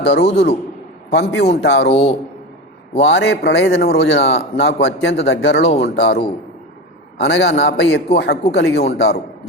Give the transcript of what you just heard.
దరూదులు పంపి ఉంటారో వారే ప్రళయ దినం రోజున నాకు అత్యంత దగ్గరలో ఉంటారు, అనగా నాపై ఎక్కువ హక్కు కలిగి ఉంటారు.